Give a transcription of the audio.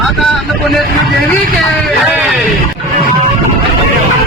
మాతా అన్నపూర్ణేశ్వరి దేవికి.